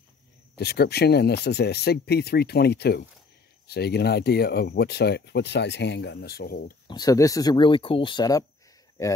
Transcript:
Description, and this is a SIG P322. So you get an idea of what size handgun this will hold. So this is a really cool setup.